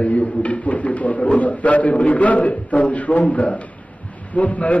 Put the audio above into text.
Ее будет после того, как Вот пятой бригады? Талышом, да. Вот на